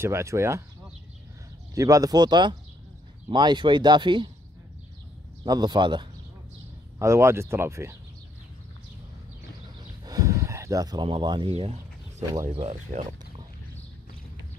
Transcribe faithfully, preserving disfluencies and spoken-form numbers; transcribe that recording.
بعد شوي. ها جيب هذا فوطه، ماي شوي دافي، نظف هذا، هذا واجد تراب فيه. احداث رمضانيه، الله يبارك يا رب.